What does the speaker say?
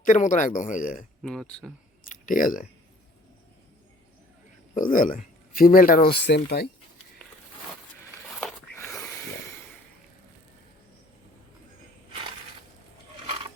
রক্তের মতন একদম হয়ে যায়। আচ্ছা। ঠিক আছে, বুঝতে পারলে? ফিমেলটারও সেম তাই।